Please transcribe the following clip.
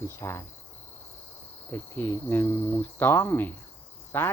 ชาญเลขที่ 1 หมู่ 2 นี่